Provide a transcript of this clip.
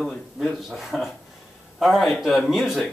Really is. All right, music.